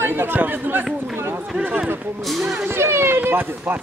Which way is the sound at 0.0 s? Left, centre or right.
Right.